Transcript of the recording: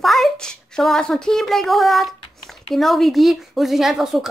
Falsch. Schon mal was von Teamplay gehört? Genau wie die, wo sich einfach so